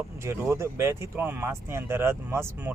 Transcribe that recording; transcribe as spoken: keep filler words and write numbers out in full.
જે રોજ બેથી ત્રણ માસની અંદર જ મસ્ત.